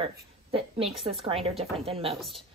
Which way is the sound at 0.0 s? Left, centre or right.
Centre.